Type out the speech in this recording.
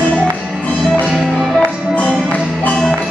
(no speech)